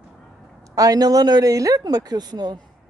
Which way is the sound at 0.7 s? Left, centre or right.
Right.